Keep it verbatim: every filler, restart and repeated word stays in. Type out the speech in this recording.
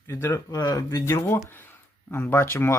відірву. Бачимо.